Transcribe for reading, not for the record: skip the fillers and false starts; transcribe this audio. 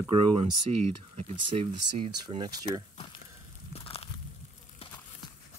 Grow and seed. I could save the seeds for next year.